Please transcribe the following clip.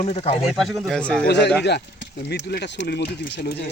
এই পাশে কিন্তু মৃদুল একটা সোনের মধ্যে দিবি।